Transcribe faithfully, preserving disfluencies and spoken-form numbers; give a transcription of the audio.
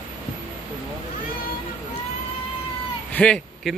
హే కింద.